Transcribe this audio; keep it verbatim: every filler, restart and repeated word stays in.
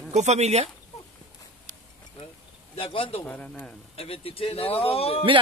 ¿Con familia? ¿Ya cuándo? Para nada. El veintitrés de enero, ¿dónde? Mira.